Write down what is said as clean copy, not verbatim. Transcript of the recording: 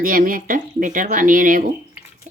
দিয়ে আমি একটা বেটার বানিয়ে নেব।